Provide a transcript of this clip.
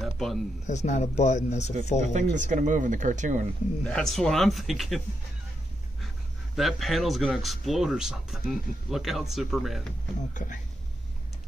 That button. That's not a button, that's a fold. The thing that's going to move in the cartoon. That's what I'm thinking. That panel's going to explode or something. Look out, Superman. Okay.